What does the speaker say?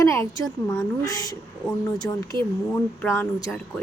একজন মানুষ অন্যজনকে মন প্রাণ উজাড় করে।